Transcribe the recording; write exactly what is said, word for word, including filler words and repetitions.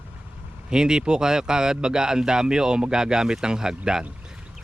Hindi po kayo kagad mag-aandamyo o magagamit ng hagdan.